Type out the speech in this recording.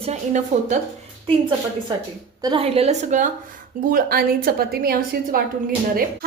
Enough होतात 3 चपातीसाठी. तर राहिलेलं सगळं गूळ आणि चपाती मी अशीच वाटून घेणार आहे.